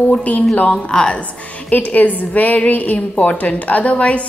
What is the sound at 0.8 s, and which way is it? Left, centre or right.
Speech, left.